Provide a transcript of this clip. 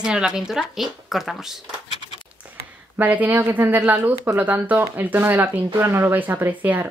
Enseñaros la pintura y cortamos. Vale, he tenido que encender la luz, por lo tanto el tono de la pintura no lo vais a apreciar.